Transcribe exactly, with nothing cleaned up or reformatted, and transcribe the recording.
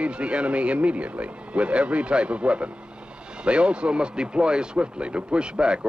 The enemy immediately with every type of weapon. They also must deploy swiftly to push back.